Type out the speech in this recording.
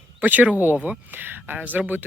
Почергово зробити.